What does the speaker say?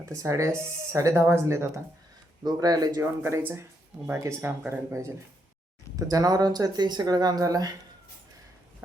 आता 10:30 वाजलेत. आता दोघं राहिलं, जेवण करायचं, मग बाकीचं काम करायला पाहिजे. तर जनावरांचं ते सगळं काम झालं.